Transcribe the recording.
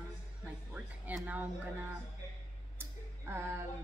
Like work, and now I'm gonna